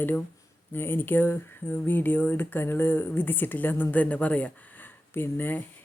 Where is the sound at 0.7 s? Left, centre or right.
Left.